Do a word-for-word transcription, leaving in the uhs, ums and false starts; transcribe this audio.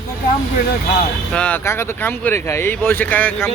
কাম করে খায়। হ্যাঁ, কাকা তো কাম করে খায়। এই বয়সে কাকা কাম।